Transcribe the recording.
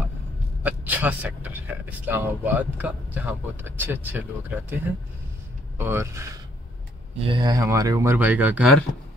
अच्छा सेक्टर है इस्लामाबाद का, जहाँ बहुत अच्छे अच्छे लोग रहते हैं। और यह है हमारे उमर भाई का घर।